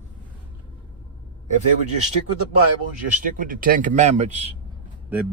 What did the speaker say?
If they would just stick with the Bible, just stick with the Ten Commandments, they'd